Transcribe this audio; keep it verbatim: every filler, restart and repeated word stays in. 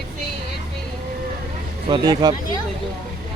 สวัสดีครับ